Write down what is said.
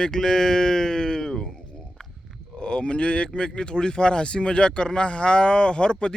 एकले म्हणजे एकमेकनी थोडीफार हसी मजाक करणं हा हर पती.